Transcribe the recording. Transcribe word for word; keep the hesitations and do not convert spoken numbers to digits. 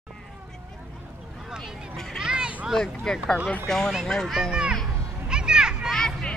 Look, got cartwheels going and everything.